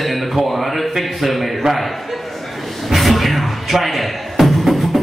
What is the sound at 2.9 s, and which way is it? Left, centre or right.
Music, centre.